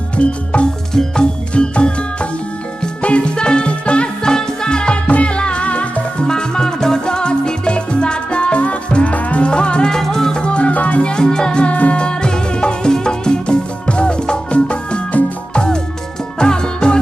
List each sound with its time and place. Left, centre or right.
0.1 s music: left
0.9 s music: centre
1.5 s music: left
5.0 s music: left
6.2 s music: centre
9.8 s music: centre
10.4 s music: left
11.1 s music: centre
11.6 s music: left
12.0 s music: left